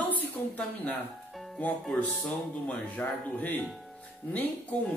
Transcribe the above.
Não se contaminar com a porção do manjar do rei, nem com o